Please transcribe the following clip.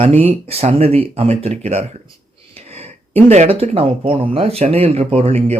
தனி சன்னதி அமைத்திருக்கிறார்கள். இந்த இடத்துக்கு நாம் போனோம்னா சென்னையில் இருப்பவர்கள் இங்கே